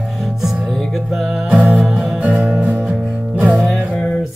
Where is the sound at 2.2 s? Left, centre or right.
Right.